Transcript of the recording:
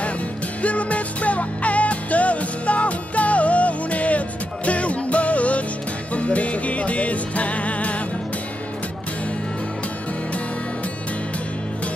The romance forever after is long gone. It's too much for me this time.